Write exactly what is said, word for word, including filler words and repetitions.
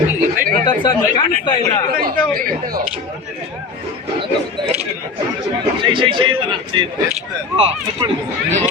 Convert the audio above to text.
Pratap sir, ಕಾಣಿಸ್ತಾ ಇಲ್ಲ.